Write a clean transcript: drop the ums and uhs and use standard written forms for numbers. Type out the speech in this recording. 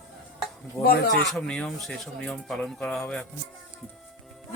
বোনের যেসব নিয়ম সেই সব নিয়ম পালন করা হবে এখন।